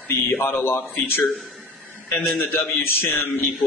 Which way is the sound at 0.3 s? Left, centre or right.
Left.